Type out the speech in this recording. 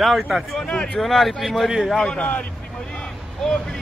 Ia uitați, funcționarii primăriei, ia uitați.